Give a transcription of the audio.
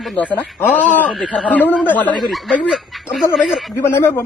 বন্ধু আছে না? হ্যাঁ। ফোন দে, খারাপ, খারাপ। মোবাইলটা করি। বাইক, বাইক, বিমান নামে।